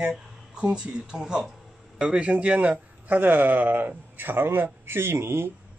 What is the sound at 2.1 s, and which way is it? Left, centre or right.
A man's voice, right.